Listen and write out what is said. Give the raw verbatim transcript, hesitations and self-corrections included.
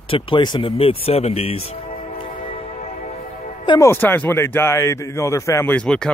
Took place in the mid seventies. And most times when they died, you know, their families would come.